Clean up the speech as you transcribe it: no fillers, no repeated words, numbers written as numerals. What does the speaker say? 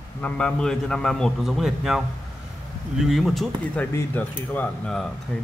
530 T531 nó giống hệt nhau. Lưu ý một chút khi thay pin là khi các bạn thay.